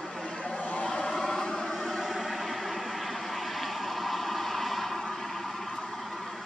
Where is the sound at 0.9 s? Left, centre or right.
Centre.